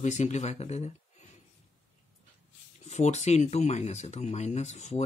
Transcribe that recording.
अभी सिंप्लीफाई कर देते हैं, 4c into minus है तो -4।